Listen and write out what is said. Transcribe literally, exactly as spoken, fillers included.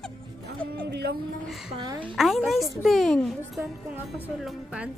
Ang long ng pants. Ay, nice, Bing. Gustuhan ko nga kaso long pants.